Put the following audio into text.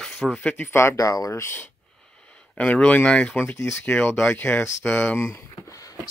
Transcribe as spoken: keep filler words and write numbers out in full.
For fifty-five dollars. And they're really nice one fifty scale die-cast um,